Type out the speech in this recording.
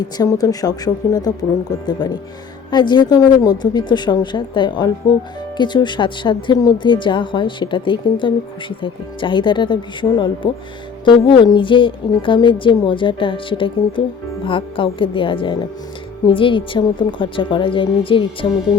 ইচ্ছা মতন শখ শৌখিনতা পূরণ করতে পারি। আর যেহেতু আমাদের মধ্যবিত্ত সংসার, তাই অল্প কিছু সাধ্যের মধ্যে যা হয় সেটাতেই কিন্তু আমি খুশি থাকি। চাহিদাটা তো ভীষণ অল্প, তবুও নিজে ইনকামের যে মজাটা সেটা কিন্তু ভাগ কাউকে দেওয়া যায় না। নিজের ইচ্ছা মতন খরচা করা যায়, নিজের ইচ্ছা মতন।